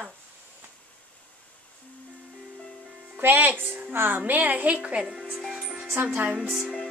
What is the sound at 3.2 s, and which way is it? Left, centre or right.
A woman's voice, right.